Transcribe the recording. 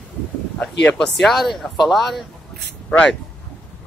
Aqui a passear, a falar. Right.